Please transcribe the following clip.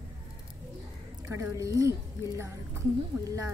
கடவுளே, எல்லாருக்கும் எல்லா.